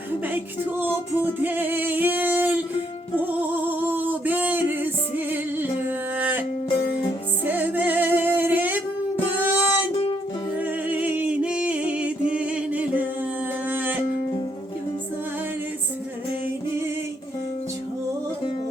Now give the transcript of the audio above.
Mektup değil bu bir sille. Severim ben beni dinle. Güzel seni çok.